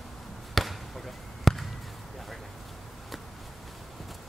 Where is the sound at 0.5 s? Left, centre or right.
Centre.